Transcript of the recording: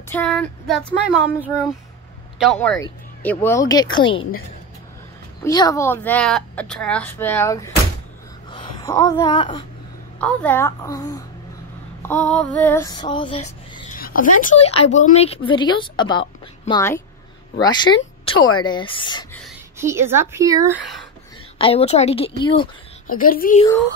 Tent, that's my mom's room. Don't worry, it will get cleaned. We have all that, a trash bag, all that, all that, all this, all this. Eventually, I will make videos about my Russian tortoise. He is up here. I will try to get you a good view.